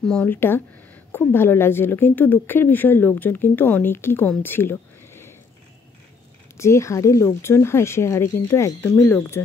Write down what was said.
মলটা খুব ভালো লাগছিল, কিন্তু দুঃখের বিষয় লোকজন কিন্তু অনেকই কম ছিল। যে হারে লোকজন হয় সে হারে কিন্তু একদমই লোকজন।